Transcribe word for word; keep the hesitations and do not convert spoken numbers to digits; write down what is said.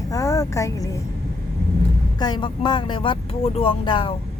เออไกลอีหลี ไกลมากๆเลยวัดภูดวงดาว